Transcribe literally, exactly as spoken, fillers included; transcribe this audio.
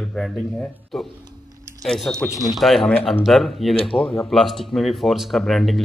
Branding है। तो ऐसा कुछ मिलता है हमें अंदर। ये देखो, यह प्लास्टिक में भी फोर्स का ब्रांडिंग।